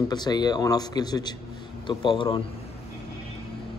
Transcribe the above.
Simple सही है, on off kill switch, तो पावर ऑन।